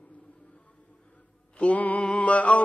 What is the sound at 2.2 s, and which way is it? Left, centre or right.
Music, left.